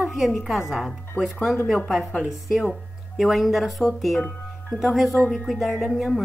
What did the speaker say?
Havia me casado, pois quando meu pai faleceu, eu ainda era solteiro, então resolvi cuidar da minha mãe.